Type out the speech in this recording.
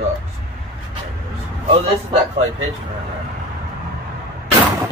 Ducks. Oh, this is that clay pigeon right there.